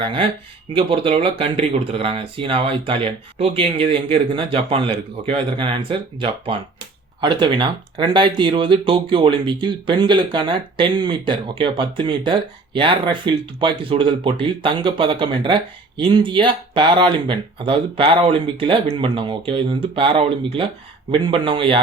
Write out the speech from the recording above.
இங்கே பொறுத்தளவில் கண்ட்ரி கொடுத்துருக்காங்க, சீனாவா இத்தாலியன். டோக்கியோ எங்கே இருக்குன்னா ஜப்பானில் இருக்குது. ஓகேவா? இதற்கான ஆன்சர் ஜப்பான். அடுத்த வினா, 2020 டோக்கியோ ஒலிம்பிக்கில் பெண்களுக்கான 10 மீட்டர், ஓகேவா, 10 metre air rifle துப்பாக்கி சுடுதல் போட்டியில் தங்கப்பதக்கம் என்ற இந்திய பாராலிம்பியன், அதாவது பேரா ஒலிம்பிக்கில் வின் பண்ணவங்க. ஓகேவா? இது வந்து பேரா ஒலிம்பிக்கில் வின் பண்ணவங்க யார்?